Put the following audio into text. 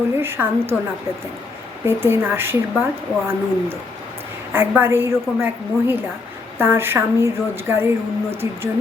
বলে সান্ত্বনা পেতেন, পেতেন আশীর্বাদ ও আনন্দ। একবার এইরকম এক মহিলা তাঁর স্বামীর রোজগারের উন্নতির জন্য।